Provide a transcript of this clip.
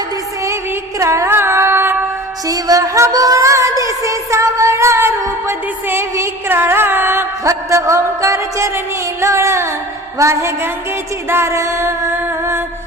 दिसे विक्राळा. शिव हा भोळा दिसे सावळा, रूप दिसे विक्राळा. भक्त ओंकार चरणी लोळा, वाहे गंगेची धार.